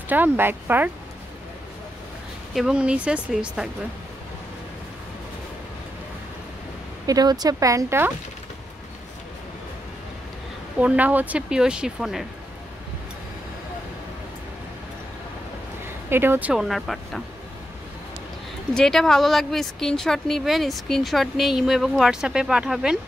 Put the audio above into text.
Back part এবং নিচে sleeves থাকবে। এটা হচ্ছে প্যান্টটা, ওড়না হচ্ছে পিওর শিফনের। এটা হচ্ছে ওড়নার পার্টটা। যেটা ভালো লাগবে স্ক্রিনশট নেবেন, স্ক্রিনশট নিয়ে ইমো এবং হোয়াটসঅ্যাপে পাঠাবেন।